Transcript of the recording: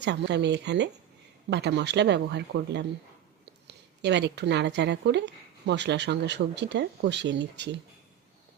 চামচ আমি এখানে বাটা মশলা ব্যবহার করলাম। এবার একটু নাড়াচাড়া করে মশলার সঙ্গে সবজিটা কষিয়ে নিচ্ছি।